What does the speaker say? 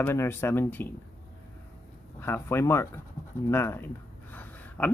Or 17. Halfway mark, 9. I'm